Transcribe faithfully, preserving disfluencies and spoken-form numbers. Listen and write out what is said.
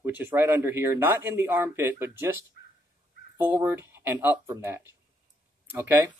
which is right under here, not in the armpit, but just forward and up from that. Okay?